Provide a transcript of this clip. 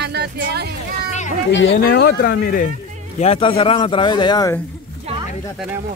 Y viene otra, mire. Ya está cerrando otra vez de llave. Ahorita tenemos.